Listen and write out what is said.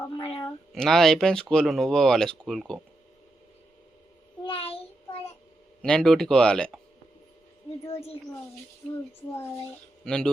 నాది అయిపోయింది స్కూల్, నువ్వు పోవాలి స్కూల్కు. నేను డ్యూటీకి పోవాలి. నేను.